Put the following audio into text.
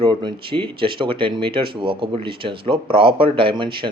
Road నుంచి just ఒక 10 metres walkable డిస్టెన్స్లో ప్రాపర్ డైమెన్షన్.